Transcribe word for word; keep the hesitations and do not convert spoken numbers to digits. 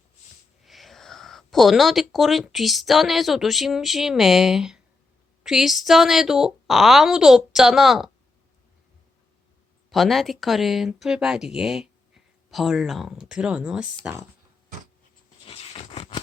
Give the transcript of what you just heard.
버나디컬은 뒷산에서도 심심해. 뒷산에도 아무도 없잖아. 버나디컬은 풀밭 위에 벌렁 드러누웠어.